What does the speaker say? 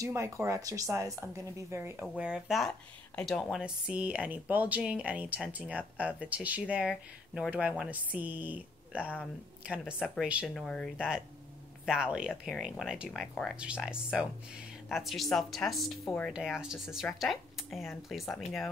Do my core exercise, I'm going to be very aware of that. I don't want to see any bulging, any tenting up of the tissue there, nor do I want to see kind of a separation or that valley appearing when I do my core exercise. So that's your self-test for diastasis recti, and please let me know.